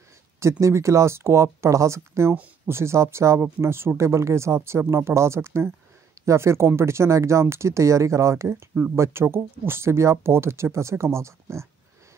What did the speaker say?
जितनी भी क्लास को आप पढ़ा सकते हो उस हिसाब से आप अपना सूटेबल के हिसाब से अपना पढ़ा सकते हैं, या फिर कंपटीशन एग्ज़ाम्स की तैयारी करा के बच्चों को उससे भी आप बहुत अच्छे पैसे कमा सकते हैं।